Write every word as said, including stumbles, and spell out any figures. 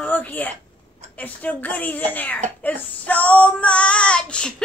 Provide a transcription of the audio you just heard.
Look yet. There's still goodies in there. There's so much.